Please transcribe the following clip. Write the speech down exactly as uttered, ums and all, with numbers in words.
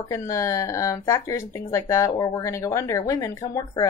In the um, factories and things like that, or we're gonna go under. Women, come work for us.